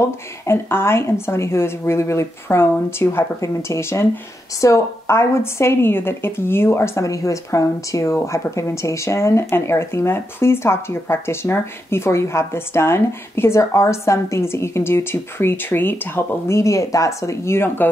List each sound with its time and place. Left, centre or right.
0.5 s a woman's voice: left